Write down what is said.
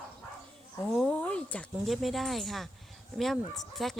โอ้ยจากกรุงเทพไม่ได้ค่ะแม่มแซก